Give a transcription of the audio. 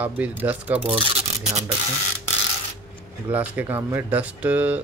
आप भी डस्ट का बहुत ध्यान रखें। ग्लास के काम में डस्ट।